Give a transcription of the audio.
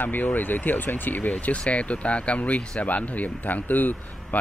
Làm video để giới thiệu cho anh chị về chiếc xe Toyota Camry giá bán thời điểm tháng 4 và.